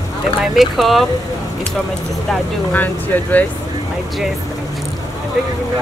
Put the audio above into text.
Then my makeup is from my sister, though. And your dress? My dress. I don't even know.